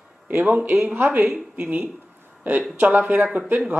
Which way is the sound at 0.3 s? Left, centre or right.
Right.